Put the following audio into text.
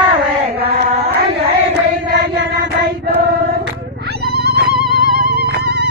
Wega.